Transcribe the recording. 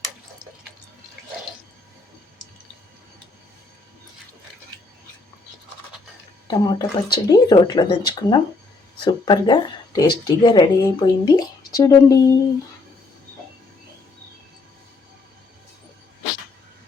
టమాటా పచ్చడి రోట్లో దంచుకున్నాం. సూపర్గా టేస్టీగా రెడీ అయిపోయింది చూడండి.